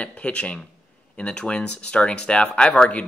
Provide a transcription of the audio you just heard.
Pitching in the Twins starting staff. I've argued